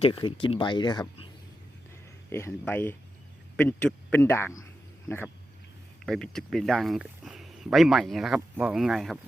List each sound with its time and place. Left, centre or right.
0.0 s speech: left
2.3 s speech: centre